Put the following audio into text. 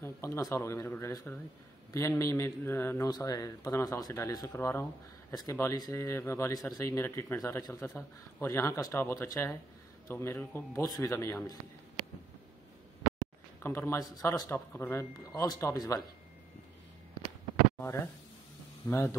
15 साल हो गए मेरे को डायलिसिस करते। BN में ही मैं 9 साल, 15 साल से डायलिसिस करवा रहा हूँ। इसके बाली सर से ही मेरा ट्रीटमेंट सारा चलता था और यहाँ का स्टाफ बहुत अच्छा है, तो मेरे को बहुत सुविधा में यहाँ मिलती है। कंप्रोमाइज़ सारा staff compromise, all staff is well. है। मैं।